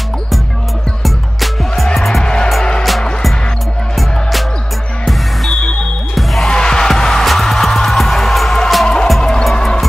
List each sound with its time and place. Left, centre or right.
1.0 s music: centre
2.2 s music: centre
3.9 s music: centre
5.5 s music: centre
6.1 s music: centre
6.5 s music: centre
8.8 s music: centre